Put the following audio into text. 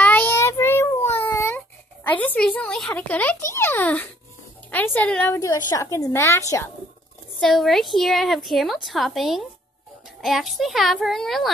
Hi everyone! I just recently had a good idea. I decided I would do a Shopkins mashup. So right here I have Caramel Topping. I actually have her in real life.